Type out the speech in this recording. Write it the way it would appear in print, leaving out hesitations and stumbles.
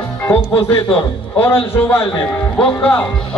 Композитор, аранжувальник, вокал.